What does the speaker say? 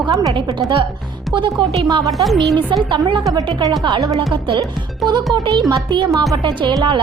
முகாம் நடைபெற்றது. புதுக்கோட்டை மாவட்டம் மீமிசல் தமிழக வெற்றிக்கழக அலுவலகத்தில் புதுக்கோட்டை மத்திய மாவட்ட செயலாளர்